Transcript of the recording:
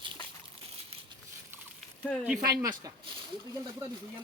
কি ফাইন মাছটা। আমি তো এখানটা পুরা দিছি।